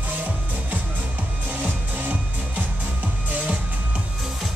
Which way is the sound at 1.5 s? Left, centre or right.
Right.